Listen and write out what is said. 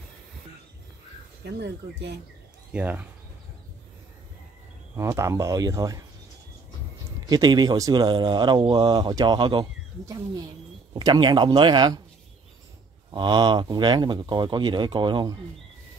Cảm ơn cô Trang. Dạ. Nó tạm bợ vậy thôi. Cái tivi hồi xưa là ở đâu họ cho hả cô? 100.000. 100.000 đồng thôi hả? Cũng ráng để mà coi có gì để coi đúng không? Ừ.